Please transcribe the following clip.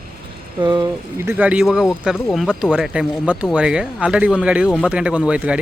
ಇದು ಗಾಡಿ ಇವಾಗ ಹೋಗ್ತಾ ಇರೋದು 9:30 ಟೈಮು, 9:30ಗೆ. ಆಲ್ರೆಡಿ ಒಂದು ಗಾಡಿ 9 ಗಂಟೆಗೆ ಒಂದು ಹೋಯ್ತು ಗಾಡಿ.